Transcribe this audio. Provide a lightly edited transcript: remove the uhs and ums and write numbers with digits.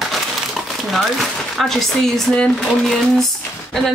You know, add your seasoning, onions, and then